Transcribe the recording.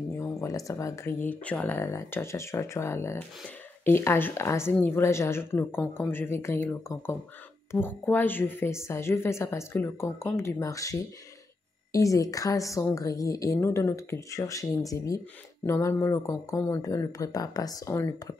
Voilà, ça va griller. Et à ce niveau-là, j'ajoute le concombre. Je vais griller le concombre. Pourquoi je fais ça? Je fais ça parce que le concombre du marché, ils écrasent sans griller. Et nous, dans notre culture, chez les Nzebi, normalement, le concombre, on ne le prépare pas, on le prépare.